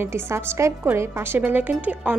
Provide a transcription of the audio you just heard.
চ্যানেলটি সাবস্ক্রাইব করে পাশে বেল আইকনটি অন।